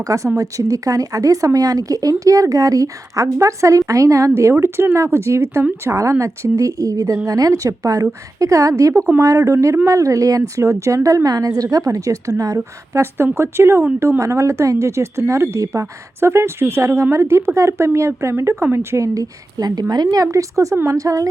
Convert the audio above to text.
అవకాశం వచ్చింది. కానీ అదే సమయానికి ఎన్టీఆర్ గారి అక్బర్ సలీం అయిన దేవుడిచ్చిన నాకు జీవితం చాలా నచ్చింది ఈ విధంగానే అని చెప్పారు. ఇక దీప కుమారుడు నిర్మల్ రిలయన్స్లో జనరల్ మేనేజర్గా పనిచేస్తున్నారు. ప్రస్తుతం కొచ్చిలో ఉంటూ మనవళ్లతో ఎంజాయ్ చేస్తున్నారు దీప. సో ఫ్రెండ్స్, చూసారుగా మరి దీప గారిపై మీ అభిప్రాయం ఏంటో కామెంట్ చేయండి. ఇలాంటి మరిన్ని అప్డేట్స్ కోసం మన ఛానల్ని